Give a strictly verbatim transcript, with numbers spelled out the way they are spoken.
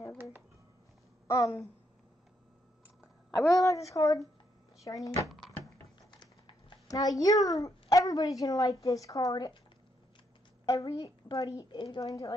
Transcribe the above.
Ever. Um, I really like this card. Shiny. Now you're everybody's gonna like this card. Everybody is going to like.